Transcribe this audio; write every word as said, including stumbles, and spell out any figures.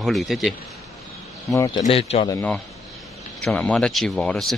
Hậu lử thế chị mà cho đây cho là nó cho mà mà đã chỉ vỏ đó.